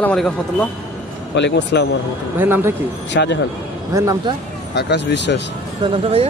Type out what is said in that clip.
আসসালামু আলাইকুম রহমতুল্লাহ। ওয়ালাইকুম আসসালাম রহমতুল্লাহ। ভাইয়ের নামটা কি? শাহজাহান। ভাইয়ের নামটা? আকাশ বিশ্বাস। আপনার নামটা ভাইয়া?